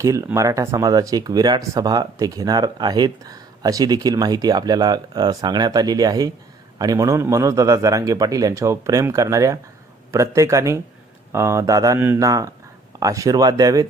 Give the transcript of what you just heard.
देखील मराठा समाजाची एक विराट सभा ते घेणार आहेत, अशी देखील माहिती आपल्याला सांगण्यात आलेली आहे. आणि म्हणून मनोजदादा जरांगे पाटील यांच्यावर प्रेम करणाऱ्या प्रत्येकाने दादांना आशीर्वाद द्यावेत.